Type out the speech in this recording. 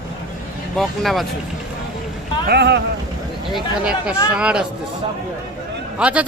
বকনা বাছুর। এইখানে একটা ষাঁড় আসতেছে। আচ্ছা।